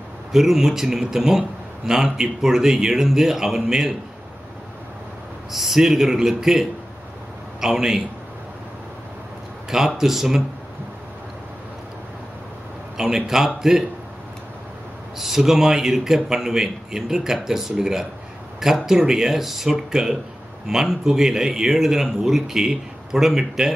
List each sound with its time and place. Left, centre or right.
0.3 s a man's voice: centre
5.5 s a man's voice: centre
9.7 s a man's voice: centre
12.9 s a man's voice: centre
15.1 s a man's voice: centre